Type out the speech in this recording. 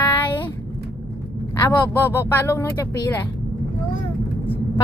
ย อ่ะบอกป้าลุงนู้นจักปีแหละ